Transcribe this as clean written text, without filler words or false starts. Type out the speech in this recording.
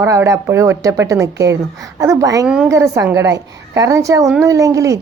അവിടെ അപ്പോഴും ഒറ്റപ്പെട്ട് നിൽക്കുകയായിരുന്നു. അത് ഭയങ്കര സങ്കടമായി. കാരണം വെച്ചാൽ ഒന്നുമില്ലെങ്കിൽ.